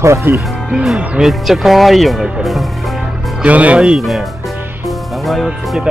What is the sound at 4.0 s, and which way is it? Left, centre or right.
Speech, centre.